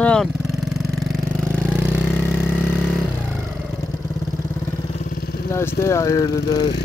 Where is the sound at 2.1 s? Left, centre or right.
Left.